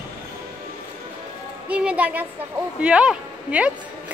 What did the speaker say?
Gehen wir da ganz nach oben? Ja, jetzt?